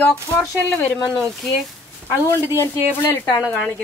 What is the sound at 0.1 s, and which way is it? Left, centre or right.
Speech, centre.